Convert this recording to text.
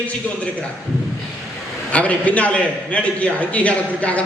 நிகழ்ச்சிக்கு வந்திருக்கிறார். அவரை பின்னாலே மேடைக்கு அங்கீகாரத்திற்காக.